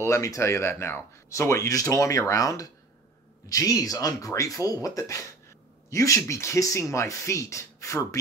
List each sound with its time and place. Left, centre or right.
0.0 s speech: left